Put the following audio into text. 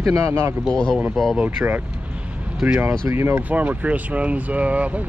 You cannot knock a bullet hole in a Volvo truck, to be honest with you. You know, Farmer Chris runs, I think